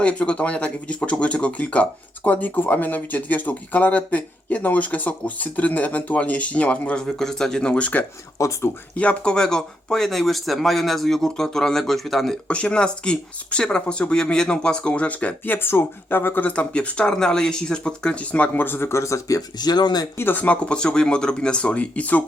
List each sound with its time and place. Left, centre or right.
0.0 s speech: centre
8.4 s speech: left
9.0 s speech: centre
15.5 s speech: left
16.5 s speech: centre; by 19.4 s left
19.5 s speech: left
20.1 s speech: left